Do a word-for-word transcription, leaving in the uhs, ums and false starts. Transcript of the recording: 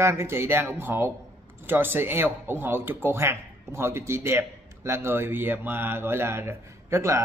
Các anh các chị đang ủng hộ cho xê lờ, ủng hộ cho cô Hằng, ủng hộ cho chị Đẹp, là người mà gọi là rất là.